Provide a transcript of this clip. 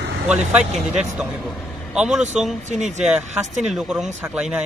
Qualified candidates tongwibo. Omono chwng chini je hasteni lukurok saklainai.